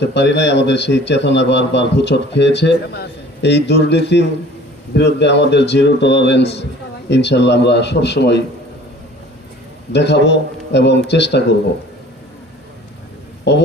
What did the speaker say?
পারি নাই, আমাদের সেই চেতনা বারবার হোঁচট খেয়েছে। এই দুর্নীতির বিরুদ্ধে আমাদের জিরো টলারেন্স ইনশাল্লাহ আমরা সবসময় দেখাবো এবং চেষ্টা করব।